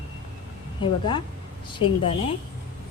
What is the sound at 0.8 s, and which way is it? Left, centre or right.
Speech, centre.